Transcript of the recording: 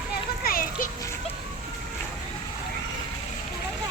हे बघ काय.